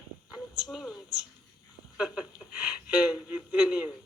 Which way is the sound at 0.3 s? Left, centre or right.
Centre.